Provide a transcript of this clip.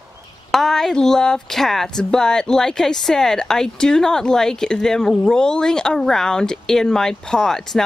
I love cats, but like I said, I do not like them rolling around in my pots. Now,